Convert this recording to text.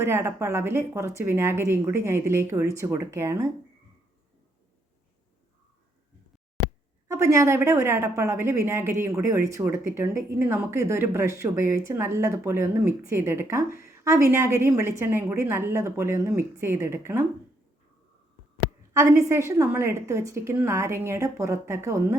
ഒരടപ്പളവിൽ കുറച്ച് വിനാഗിരിയും കൂടി ഞാൻ ഇതിലേക്ക് ഒഴിച്ചു കൊടുക്കുകയാണ്. അപ്പോൾ ഞാനവിടെ ഒരടപ്പളവിൽ വിനാഗിരിയും കൂടി ഒഴിച്ചു കൊടുത്തിട്ടുണ്ട്. ഇനി നമുക്ക് ഇതൊരു ബ്രഷ് ഉപയോഗിച്ച് നല്ലതുപോലെ ഒന്ന് മിക്സ് ചെയ്തെടുക്കാം. ആ വിനാഗിരിയും വെളിച്ചെണ്ണയും കൂടി നല്ലതുപോലെ ഒന്ന് മിക്സ് ചെയ്തെടുക്കണം. അതിനുശേഷം നമ്മൾ എടുത്തു വച്ചിരിക്കുന്ന നാരങ്ങയുടെ പുറത്തൊക്കെ ഒന്ന്